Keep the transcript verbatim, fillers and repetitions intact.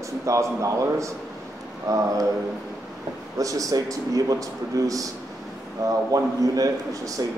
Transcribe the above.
two thousand dollars. Uh, let's just say to be able to produce uh, one unit, let's just say.